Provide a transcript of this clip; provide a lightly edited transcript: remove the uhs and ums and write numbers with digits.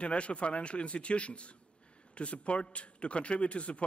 International financial institutions to contribute to support.